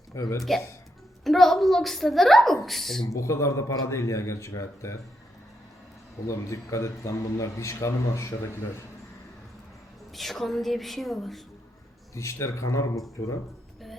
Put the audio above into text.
Evet. Gel. Roblox'ta da Robux. Oğlum bu kadar da para değil ya gerçek hayatta ya. Oğlum dikkat et lan, bunlar diş kanı mı aşağıdakiler? Pişkan diye bir şey mi var? Dişler kanar mı? Evet.